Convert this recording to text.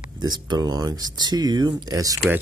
This belongs to S. Scratch.